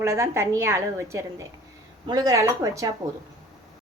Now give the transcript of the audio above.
இவ்வளோதான் தண்ணியை அளவு வச்சுருந்தேன். முழுகிற அளவுக்கு வச்சா போதும்.